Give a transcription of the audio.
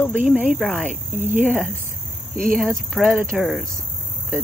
Be made right. Yes, he has predators. The